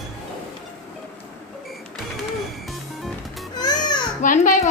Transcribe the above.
One by.